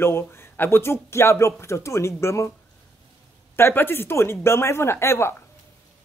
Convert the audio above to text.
Lọ́wọ́ àgbo tí ó kí blood pressure tó ní gbẹmọ́, diabetes tó ní gbẹmọ́ ever na ever.